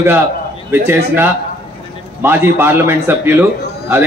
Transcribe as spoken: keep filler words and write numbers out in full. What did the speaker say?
విచ్చేసిన మాజీ పార్లమెంట్ సభ్యులు అదే.